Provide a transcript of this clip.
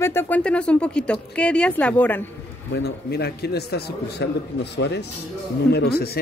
Beto, cuéntenos un poquito, ¿qué días laboran? Bueno, mira, aquí en esta sucursal de Pino Suárez, número